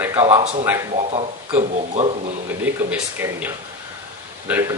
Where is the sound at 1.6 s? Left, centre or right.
Right.